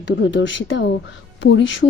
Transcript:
দূরদর্শিতা ও পরিশুদ্ধ।